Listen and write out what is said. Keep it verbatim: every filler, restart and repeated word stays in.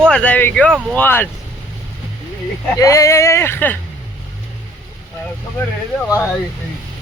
મોજ આવી ગયો, મોજ. એ એ એ એ. ખબર હે, વાહ આવી.